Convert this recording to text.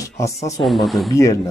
Hassas olmadığı bir yerine.